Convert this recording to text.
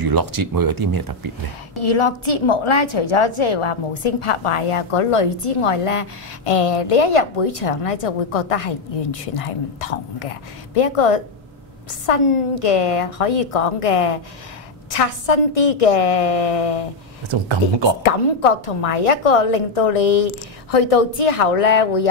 娛樂節目有啲咩特別呢？娛樂節目咧，除咗即係話無聲拍賣啊嗰類之外咧，你一入會場咧就會覺得係完全係唔同嘅，俾一個新嘅可以講嘅刷新啲嘅一種感覺。感覺，同埋一個令到你去到之後咧會有。